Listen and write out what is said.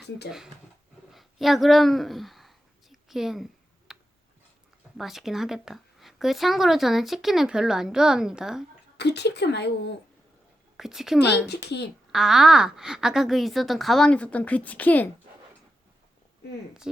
진짜. 야, 그럼 치킨 맛있긴 하겠다. 그 참고로 저는 치킨을 별로 안 좋아합니다. 그 치킨 말고 그 치킨 말. 게임 치킨. 아, 아까 그 있었던 가방에 있었던 그 치킨. 응.